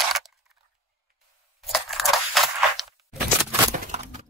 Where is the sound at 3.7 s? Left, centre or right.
Right.